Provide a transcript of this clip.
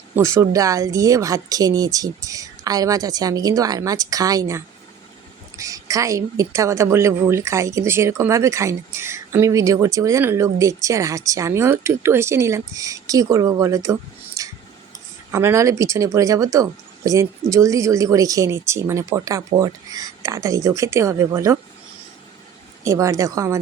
মুসুর ডাল দিয়ে ভাত খেয়ে নিয়েছি। আয়ের মাছ আছে, আমি কিন্তু আয়ের মাছ খাই না, খাই, মিথ্যা কথা বললে ভুল, খাই কিন্তু সেরকমভাবে খাই না। আমি ভিডিও করছি বলে জানো লোক দেখছে আর হাসছে, আমিও একটু একটু হেসে নিলাম, কী করবো বলো তো, আমরা নাহলে পিছনে পড়ে যাবো তো, ওই জন্য জলদি জলদি করে খেয়ে নিচ্ছি, মানে পটাপট, তাড়াতাড়ি তো খেতে হবে বলো। এবার দেখো আমাদের।